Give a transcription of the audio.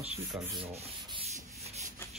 しい感じの。